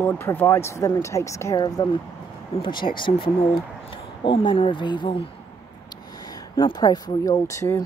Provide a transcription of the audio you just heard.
Lord provides for them and takes care of them and protects them from all manner of evil. And I pray for you all too.